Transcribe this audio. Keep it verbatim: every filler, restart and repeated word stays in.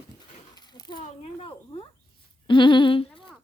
ชองยังดอกฮะ แล้วบ่